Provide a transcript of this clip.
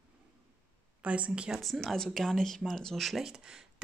Weißen Kerzen, also gar nicht mal so schlecht.